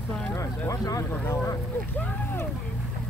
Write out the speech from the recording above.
Guys, watch out.